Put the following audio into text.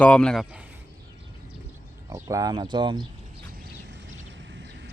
ซ้อมแล้วครับ เอากลามาซ้อม